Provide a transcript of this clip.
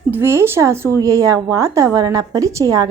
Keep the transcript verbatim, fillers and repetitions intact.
ದ್ವೇಷ ಅಸೂಯೆಯ ವಾತಾವರಣ ಪರಿಚಯ.